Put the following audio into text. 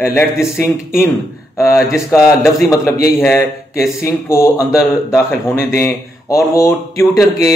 Let this sink in, जिसका लफ्जी मतलब यही है कि सिंक को अंदर दाखिल होने दें। और वो ट्विटर के